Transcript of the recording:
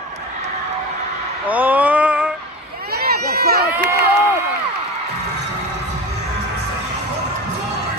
Oh! Yes, sir, keep it up!